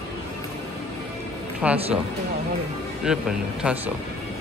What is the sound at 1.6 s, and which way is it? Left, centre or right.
Speech, centre.